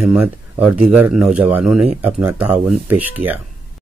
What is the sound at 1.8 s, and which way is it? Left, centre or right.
Speech, right.